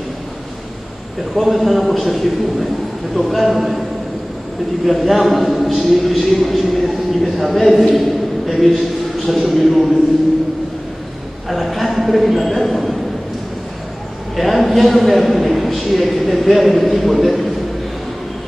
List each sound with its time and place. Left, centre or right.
1.3 s a man's voice: centre
4.8 s a man's voice: centre
11.4 s a man's voice: centre
14.3 s a man's voice: centre